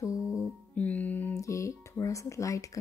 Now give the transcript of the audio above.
तो ये थोड़ा सा लाइट।